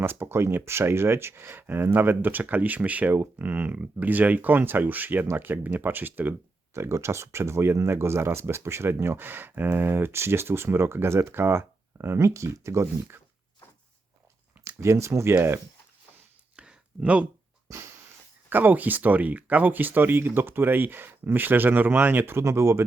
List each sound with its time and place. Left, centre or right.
0.0 s speech: right
6.7 s speech: right
14.8 s speech: right
16.6 s a sound: centre
18.4 s speech: right